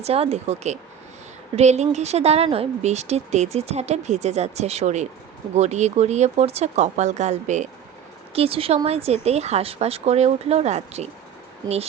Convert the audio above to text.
যাওয়া দেহকে। রেলিং ঘেঁষে দাঁড়ানোয় বৃষ্টির তেজি ছাটে ভিজে যাচ্ছে শরীর, গড়িয়ে গড়িয়ে পড়ছে কপাল গাল বেয়ে। কিছু সময় যেতেই হাঁসফাঁস করে উঠল রাত্রি।